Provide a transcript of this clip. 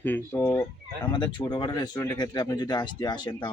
তো আমাদের ছোটোখাটো রেস্টুরেন্টের ক্ষেত্রে আপনি যদি আসেন।